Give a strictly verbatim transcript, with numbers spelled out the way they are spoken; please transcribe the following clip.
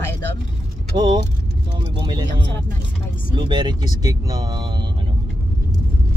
Tayo doon? Oo. So kami bumili ng Uy, ang sarap ng spicy. Blueberry cheesecake ng ano.